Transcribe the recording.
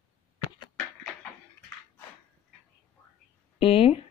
A.